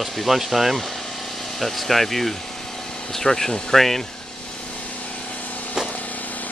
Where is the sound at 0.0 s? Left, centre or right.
Centre.